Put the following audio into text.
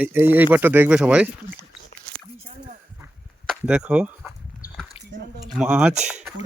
এইবারটা দেখবে সবাই। দেখো মাছ।